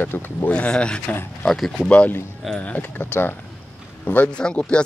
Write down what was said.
Tu kiboys. Akikubali, akikataa. Vibe zangu pia.